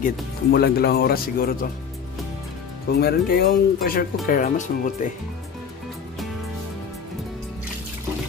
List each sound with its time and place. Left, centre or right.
0.0 s speech: left
2.9 s speech: left